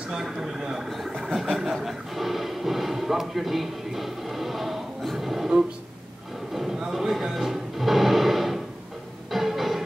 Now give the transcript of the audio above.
It's not coming out. Ruptured heat shield. Oops. Out of the way, guys.